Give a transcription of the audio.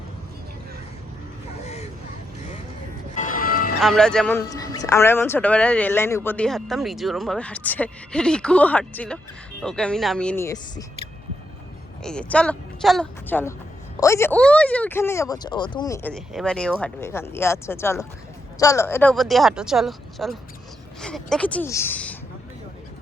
আমরা যেমন ছোটবেলায় রেল লাইনের উপর দিয়ে হাঁটতাম, রিজু ওরমভাবে হাঁটছে, রিকুও হাঁটছিল, ওকে আমি নামিয়ে নিয়ে এসেছি। এই যে চলো চলো চলো, ওই যে ওইখানে যাবো। ও তুমি এই যে, এবারে ও হাঁটবে এখান দিয়ে। আচ্ছা চলো চলো, এটা উপর দিয়ে হাঁটো, চলো চলো। দেখেছিস?